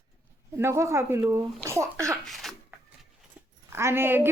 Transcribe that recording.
नको खाऊ पिलू. आणि.